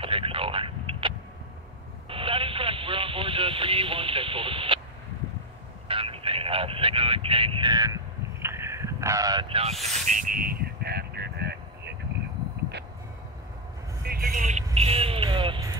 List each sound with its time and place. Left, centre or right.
0.0 s a sound: right
2.0 s radio: right
5.9 s vehicle: right
14.0 s vehicle: right; by 15.8 s centre